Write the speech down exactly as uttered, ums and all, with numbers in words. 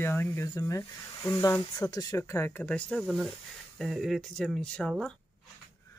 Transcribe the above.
Yan gözüme. Bundan satış yok arkadaşlar. Bunu e, üreteceğim inşallah.